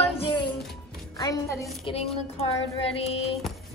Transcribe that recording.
I'm doing. Teddy's getting the card ready.